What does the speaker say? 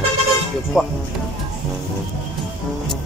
எப்பா.